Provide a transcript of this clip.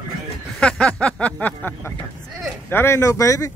That ain't no baby.